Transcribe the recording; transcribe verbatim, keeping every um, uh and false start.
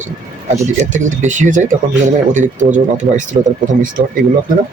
আর যদি এর থেকে যদি বেশি হয়ে যায়, তখন বুঝে নেবেন অতিরিক্ত ওজন অথবা স্থূলতার প্রথম স্তর। এগুলো আপনারা।